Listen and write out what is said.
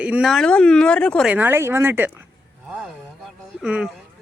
ഇന്നാള് വന്നു പറഞ്ഞു, കുറേ നാളായി വന്നിട്ട്.